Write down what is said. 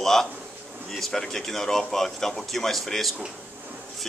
Lá. E espero que aqui na Europa, que está um pouquinho mais fresco,